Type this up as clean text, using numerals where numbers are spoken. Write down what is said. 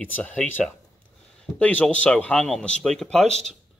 It's a heater. These also hung on the speaker post.